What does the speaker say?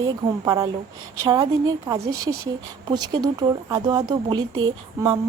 ঘুম পাড়ালো। সারাদিনের কাজের শেষে পুচকে দুটোর আদো আদো বলিতে মাম্মা।